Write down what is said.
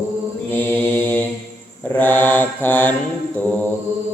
me rakkhantu.